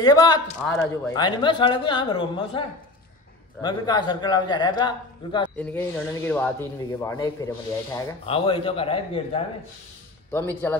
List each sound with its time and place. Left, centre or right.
0.0 s speech: centre
0.7 s speech: centre
1.1 s speech: centre
3.6 s speech: centre
10.3 s speech: centre